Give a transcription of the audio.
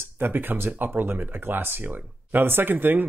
That becomes an upper limit, a glass ceiling. Now, the second thing